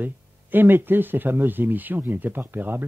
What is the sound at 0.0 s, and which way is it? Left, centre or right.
Speech, right.